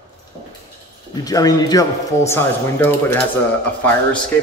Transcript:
You do have a full-size window, but it has a fire escape.